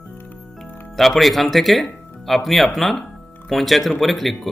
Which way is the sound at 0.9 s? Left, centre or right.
Centre.